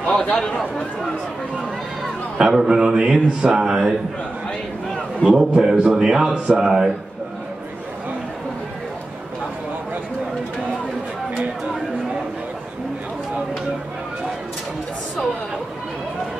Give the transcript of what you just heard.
Oh, I got it up. Haberman on the inside, Lopez on the outside. So.